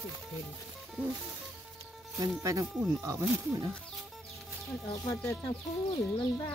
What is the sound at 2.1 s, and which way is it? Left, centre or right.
Speech, right.